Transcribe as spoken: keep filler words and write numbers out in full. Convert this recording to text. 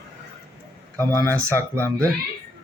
Tamamen saklandı.